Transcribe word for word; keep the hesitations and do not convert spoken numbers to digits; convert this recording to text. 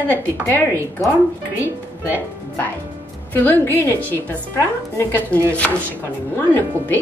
Edhe piper, rigon, kripë dhe vaj. Fillojmë grirjen e qepës, pra, në këtë mënyrë si më shikoni mua, në kubik.